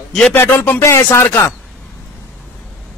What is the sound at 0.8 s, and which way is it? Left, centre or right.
Speech, left.